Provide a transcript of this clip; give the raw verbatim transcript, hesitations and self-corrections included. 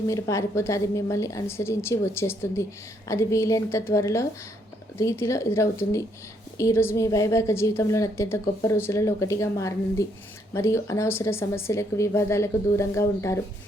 మీరు పారిపోతే అది మిమ్మల్ని అనుసరించి వచ్చేస్తుంది. అది వీలైనంత త్వరలో రీతిలో ఎదురవుతుంది. ఈరోజు మీ వైవాహిక జీవితంలోని అత్యంత గొప్ప రోజులలో ఒకటిగా మారనుంది మరియు అనవసర సమస్యలకు, వివాదాలకు దూరంగా ఉంటారు.